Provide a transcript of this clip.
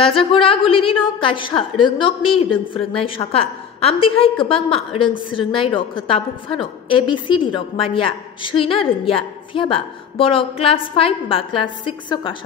Rajakhor Agulini no kaisa rwngnokni rwngphwrwngnai sakha, amtwi hai kwbangma rwng swrwngnai rok tabuk phano ABCD rok manya, swina rwngya, phiyaba borok class 5 ba class 6 o kasa.